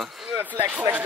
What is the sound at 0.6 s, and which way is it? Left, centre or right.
Speech, right.